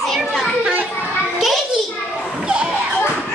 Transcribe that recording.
Same time. Keiki!